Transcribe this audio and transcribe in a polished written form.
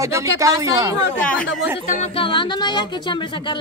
Lo que pasa, hijo, que cuando vos están acabando no hay que chambre sacar.